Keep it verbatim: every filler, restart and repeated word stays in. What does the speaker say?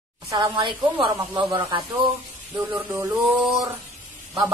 Assalamualaikum warahmatullahi wabarakatuh. Dulur-dulur.